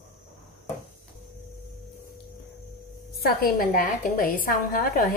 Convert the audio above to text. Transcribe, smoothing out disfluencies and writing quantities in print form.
Sau khi mình đã chuẩn bị xong hết rồi.